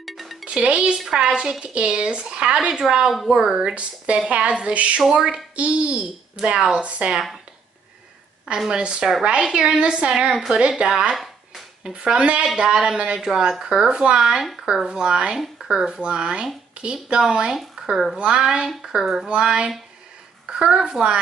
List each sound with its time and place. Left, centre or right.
0.0 s music: centre
0.5 s a woman's voice: centre
3.5 s speech: right
5.1 s a woman's voice: centre
8.6 s a woman's voice: centre
10.3 s a woman's voice: centre
10.8 s a woman's voice: centre
17.8 s a sound: centre
18.1 s a woman's voice: centre